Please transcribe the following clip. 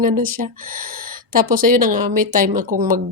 Na siya. Tapos ayun na nga, may time akong mag.